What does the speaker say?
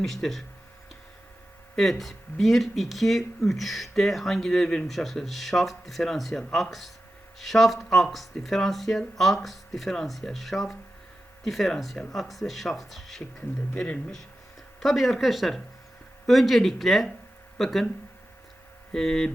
Verilmiştir. Evet, 1, 2, 3'te hangileri verilmiş arkadaşlar? Shaft, diferansiyel, aks, shaft, aks, diferansiyel, aks, diferansiyel, shaft, diferansiyel, aks ve shaft şeklinde verilmiş. Tabii arkadaşlar, öncelikle bakın.